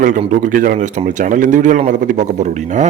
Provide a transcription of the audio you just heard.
Welcome to Cricket Challengers Tamil channel. இந்த வீடியோவில் நம்ம அதை பற்றி பார்க்க போகிறோம் அப்படின்னா,